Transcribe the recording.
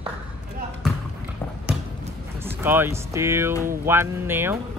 The score is still 1-0.